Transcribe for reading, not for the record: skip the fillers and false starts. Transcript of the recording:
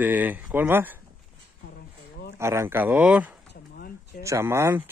¿Cuál más? Arrancador. Arrancador. Chamán, chef. Chamán.